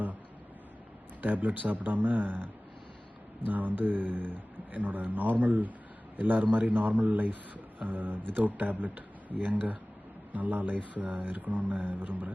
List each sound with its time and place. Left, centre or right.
1.2 s speech: right
3.4 s speech: right